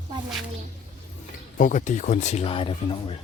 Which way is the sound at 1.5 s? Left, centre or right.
Left.